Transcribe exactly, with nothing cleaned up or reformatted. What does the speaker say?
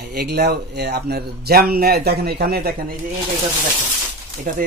এগুলা আপনার জ্যাম দেখেন, এখানে দেখেন, এই যে এটাতে দেখেন, এটাতে।